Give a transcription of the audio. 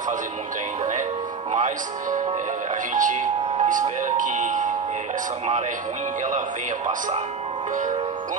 Fazer muito ainda, né? Mas a gente espera que essa maré ruim ela venha passar.